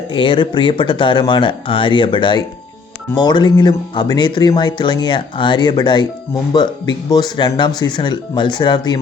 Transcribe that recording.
ഏറെ പ്രിയപ്പെട്ട താരമാണ് ആര്യ ബഡായി. മോഡലിംഗിലും അഭിനേത്രിയുമായി തിളങ്ങിയ ആര്യ ബഡായി മുമ്പ് ബിഗ് ബോസ് രണ്ടാം സീസണിൽ മത്സരാർത്ഥിയും.